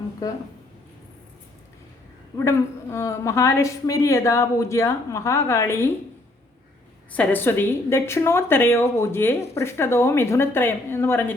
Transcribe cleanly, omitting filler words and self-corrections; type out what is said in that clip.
നമുക്ക് ഇവിടെ മഹാലക്ഷ്മി യഥാ പൂജ്യ മഹാകാളി സരസ്വതി ദക്ഷിണോത്തരയോ പൂജ്യേ പൃഷ്ഠതോ മിഥുനത്രയം എന്ന് പറഞ്ഞിരിക്കുന്നു.